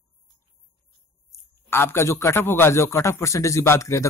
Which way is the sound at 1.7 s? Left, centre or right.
Left.